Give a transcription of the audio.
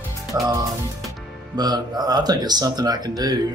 But I think it's something I can do.